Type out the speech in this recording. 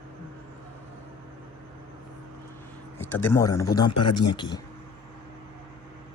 Aí tá demorando, vou dar uma paradinha aqui.